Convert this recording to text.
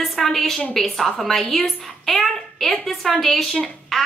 This foundation based off of my use, and if this foundation